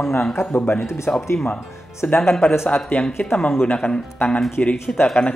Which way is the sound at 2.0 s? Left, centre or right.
Left.